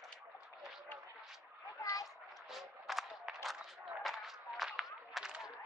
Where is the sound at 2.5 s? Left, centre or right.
Centre.